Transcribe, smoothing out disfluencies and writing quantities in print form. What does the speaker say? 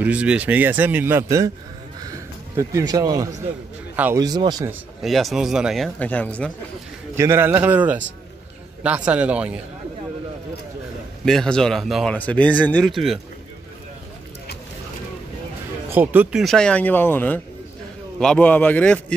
105 egasi ham minmabdi. To'rtta yumshoq mana. Ha, o'zingizni mashinangiz. Egasini o'zidan ekan, akamizdan. Generalni qilib beraverasiz. Naqd sanaydiganga. Bexijolat, xudo xohlasa. Benzinda yuribdi bu. Xo'p, to'rtta yumshoq yangi baloni. Лобовой обогрев.